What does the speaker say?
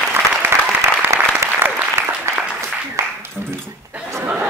Un peu trop.